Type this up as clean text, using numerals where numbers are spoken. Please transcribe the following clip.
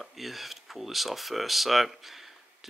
You have to pull this off first. So